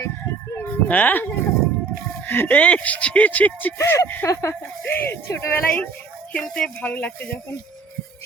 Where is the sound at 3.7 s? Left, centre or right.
Left.